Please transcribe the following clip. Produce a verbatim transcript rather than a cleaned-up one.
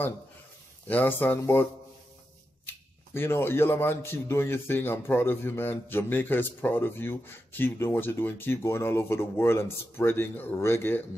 You understand? But, you know, Yellowman, keep doing your thing. I'm proud of you, man. Jamaica is proud of you. Keep doing what you're doing. Keep going all over the world and spreading reggae.